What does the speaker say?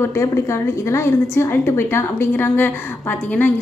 ஒரு tape recorder இதெல்லாம் இருந்துச்சு, அள்ளிட்டு போயிட்டான் அப்படிங்கிறாங்க. பார்த்தீங்கன்னா இங்கே.